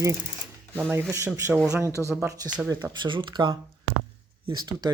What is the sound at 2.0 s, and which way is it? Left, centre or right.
Speech, centre.